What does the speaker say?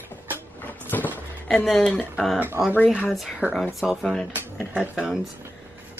And then Aubrey has her own cell phone and headphones.